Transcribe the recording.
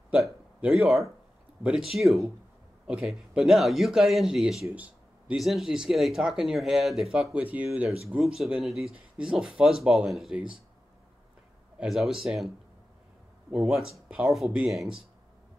But there you are. But it's you. Okay. But now you've got entity issues. These entities, they talk in your head. They fuck with you. There's groups of entities. These little fuzzball entities, as I was saying, were once powerful beings.